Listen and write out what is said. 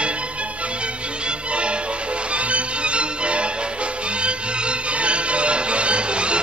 (no speech)